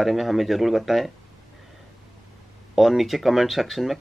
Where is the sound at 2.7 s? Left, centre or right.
Centre.